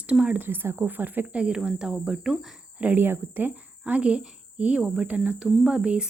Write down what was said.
ಇಷ್ಟು ಮಾಡಿದ್ರೆ ಸಾಕು, ಪರ್ಫೆಕ್ಟಾಗಿರುವಂಥ ಒಬ್ಬಟ್ಟು ರೆಡಿಯಾಗುತ್ತೆ. ಹಾಗೆ ಈ ಒಬ್ಬಟ್ಟನ್ನು ತುಂಬ.